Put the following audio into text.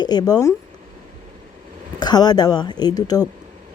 এবং খাওয়া দাওয়া, এই দুটো।